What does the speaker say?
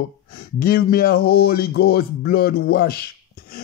Give me a Holy Ghost blood wash.